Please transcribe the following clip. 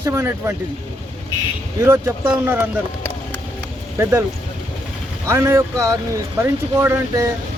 అనేటువంటిది ఈరోజు చెప్తా ఉన్నారు అందరూ పెద్దలు. ఆయన యొక్క స్మరించుకోవడం అంటే.